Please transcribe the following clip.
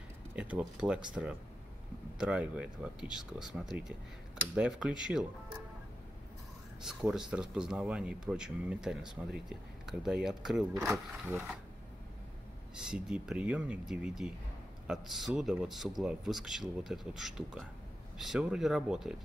Этого Plextor драйва, этого оптического, смотрите, когда я включил, скорость распознавания и прочее моментально, смотрите, когда я открыл вот этот вот CD-приемник DVD, отсюда вот с угла выскочила вот эта вот штука. Все вроде работает.